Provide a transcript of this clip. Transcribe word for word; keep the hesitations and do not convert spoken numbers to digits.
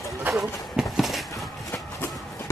Talaga oh.